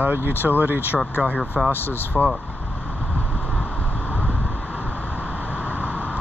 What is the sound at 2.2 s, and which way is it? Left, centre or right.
Speech, right.